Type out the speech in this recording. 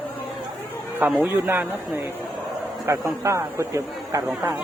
ขาหมูยูนนานครับใน กาดของต้าก๋วยเตี๋ยวกาดของต้า